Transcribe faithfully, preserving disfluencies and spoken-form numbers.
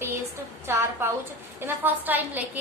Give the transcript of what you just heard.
Paste चार pouch, ये मैं फर्स्ट टाइम लेके।